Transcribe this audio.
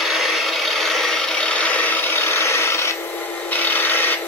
(no speech)